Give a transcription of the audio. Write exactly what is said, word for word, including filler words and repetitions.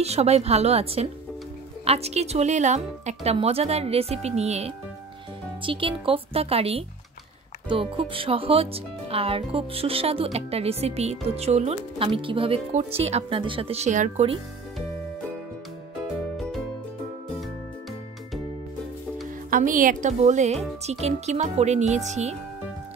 সবাই ভালো আছেন। আজকে চলে এলাম একটা মজাদার রেসিপি নিয়ে, চিকেন কোফতা কারি। তো খুব সহজ আর খুব সুস্বাদু একটা রেসিপি। তো চলুন আমি কিভাবে করছি আপনাদের সাথে শেয়ার করি। আমি একটা বলে চিকেন কিমা করে নিয়েছি।